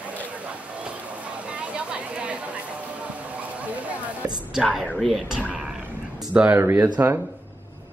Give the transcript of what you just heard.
It's diarrhea time. It's diarrhea time?